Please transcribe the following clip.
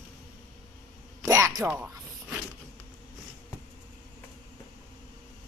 Back off!